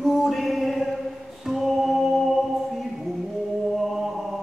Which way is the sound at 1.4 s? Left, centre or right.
Centre.